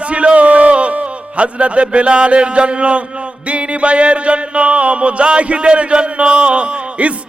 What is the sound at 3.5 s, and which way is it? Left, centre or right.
Music, right.